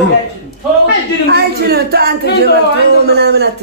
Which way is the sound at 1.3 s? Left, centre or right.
Right.